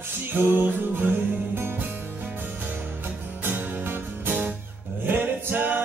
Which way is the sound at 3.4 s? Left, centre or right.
Right.